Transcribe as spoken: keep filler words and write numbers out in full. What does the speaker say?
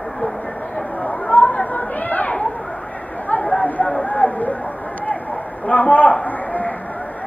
Bırakma.